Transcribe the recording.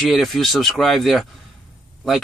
If you subscribe there. Like.